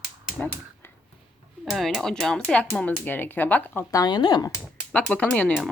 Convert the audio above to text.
Bak. Öyle ocağımızı yakmamız gerekiyor. Bak alttan yanıyor mu? Bak bakalım yanıyor mu?